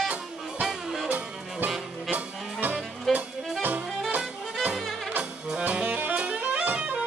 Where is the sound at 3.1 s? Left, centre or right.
Right.